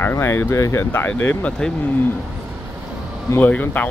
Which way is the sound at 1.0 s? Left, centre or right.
Centre.